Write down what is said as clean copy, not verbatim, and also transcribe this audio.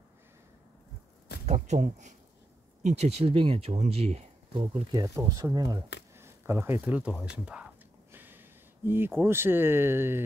각종 인체 질병에 좋은지 또 그렇게 또 설명을 간략하게 드리도록 하겠습니다. 이 고로쇠.